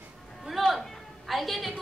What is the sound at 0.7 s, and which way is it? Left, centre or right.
A woman's voice, centre.